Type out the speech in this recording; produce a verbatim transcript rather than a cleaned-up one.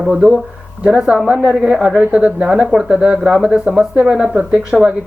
ಮಾಡ್ಬೋದು. ಜನಸಾಮಾನ್ಯರಿಗೆ ಆಡಳಿತದ ಜ್ಞಾನ ಕೊಡ್ತದ. ಗ್ರಾಮದ ಸಮಸ್ಯೆಗಳನ್ನ ಪ್ರತ್ಯಕ್ಷವಾಗಿ.